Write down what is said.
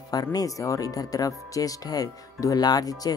Furnace और इधर तरफ चेस्ट है, दो लार्ज चेस्ट।